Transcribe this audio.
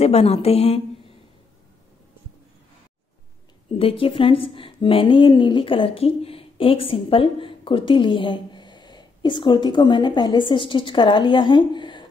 बनाते हैं। देखिए फ्रेंड्स, मैंने ये नीली कलर की एक सिंपल कुर्ती ली है। इस कुर्ती को मैंने पहले से स्टिच करा लिया है।